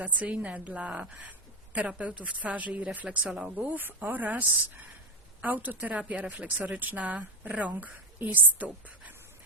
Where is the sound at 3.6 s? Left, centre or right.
Right.